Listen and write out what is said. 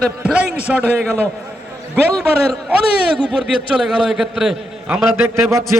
Flying shot হয়ে গেল, গোলবারের অনেক উপর দিয়ে চলে গেল। এক্ষেত্রে আমরা দেখতে পাচ্ছি।